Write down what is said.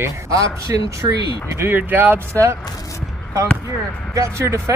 Option tree. You do your job step, come here, you got your defense.